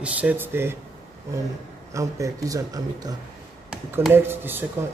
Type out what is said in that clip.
Is set there on ampere. This is an ammeter. We connect the second